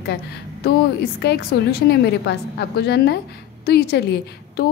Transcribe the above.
तो इसका एक सोल्यूशन है मेरे पास, आपको जानना है तो ये चलिए। तो।